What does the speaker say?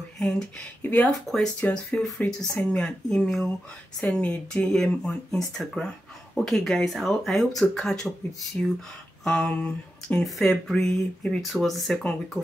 End. If you have questions, feel free to send me an email, send me a DM on Instagram. Okay guys, I hope to catch up with you in February, maybe towards the second week of